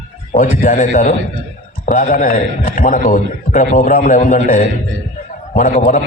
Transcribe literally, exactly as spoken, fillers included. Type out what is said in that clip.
వచ్చి జాయిన్ అవుతారు. రాగానే మనకు ఇక్కడ ప్రోగ్రాంలో ఏముందంటే మనకు వన.